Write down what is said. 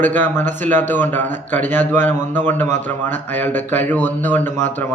കൊടുക്കാൻ മനസ്സില്ലാത്തത് കൊണ്ടാണ്. കഠിനാധ്വാനം ഒന്നുകൊണ്ട് മാത്രമാണ്, അയാളുടെ കഴിവ് ഒന്നുകൊണ്ട് മാത്രമാണ്.